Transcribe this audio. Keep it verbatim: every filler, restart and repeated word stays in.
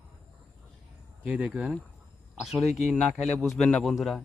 খেয়ে দেখবেন আসলে কি না খাইলে বুঝবেন না বন্ধুরা।